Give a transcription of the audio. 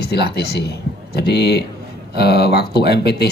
Istilah TC. Jadi waktu MPTC.